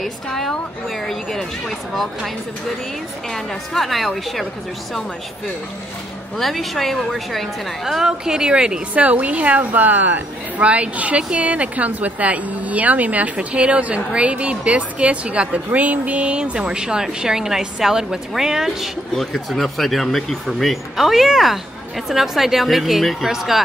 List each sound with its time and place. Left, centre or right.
0.0 s speech: centre
3.7 s speech: centre
6.3 s a woman's voice: centre